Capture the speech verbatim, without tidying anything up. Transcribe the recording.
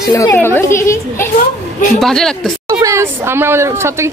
হতে হবে, বাজে লাগতেছে। ফ্রেন্ডস, আমরা আমাদের সব থেকে।